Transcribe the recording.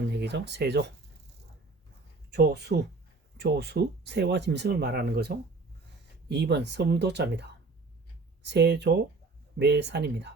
얘기죠. 세조, 조수, 조수, 새와 짐승을 말하는 거죠. 2번 섬도자입니다. 세조, 매산입니다.